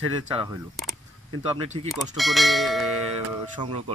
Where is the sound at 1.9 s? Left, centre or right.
Centre.